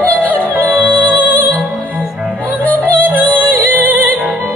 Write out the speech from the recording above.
Mga panayeg.